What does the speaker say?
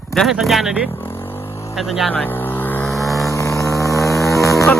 เดี๋ยวให้สัญญาณหน่อยดิ ให้สัญญาณหน่อย